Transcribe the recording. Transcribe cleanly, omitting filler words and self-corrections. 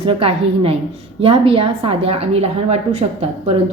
दुसरं काहीही नाही. ह्या बिया साध्या आणि लहान वाटू शकतात, परंतु.